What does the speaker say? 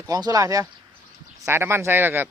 กองโซล่าเทีย สายน้ำมันใส่แล้วก็